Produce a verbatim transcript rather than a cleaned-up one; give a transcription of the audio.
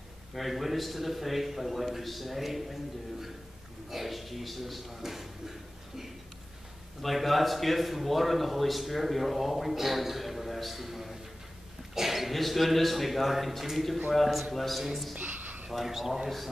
Bearing witness to the faith by what you say and do in Christ Jesus our Lord. And by God's gift through water and the Holy Spirit, we are all reborn to everlasting life. In His goodness, may God continue to pour out His blessings upon all His sons.